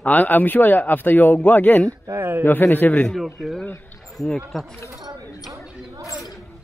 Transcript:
I'm sure after you go again, you finish everything. Okay. Yeah,.